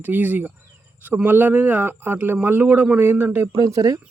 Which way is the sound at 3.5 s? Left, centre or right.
Right.